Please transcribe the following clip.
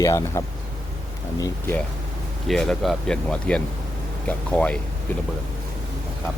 ยร์นะครับ อันนี้เกียร์แล้วก็เปลี่ยนหัวเทียน กับคอยจุดระเบิด นะครับ